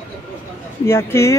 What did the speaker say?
E aqui.